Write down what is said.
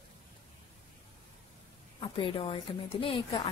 අපේ ඩෝ එක මේ තියෙන ඒක.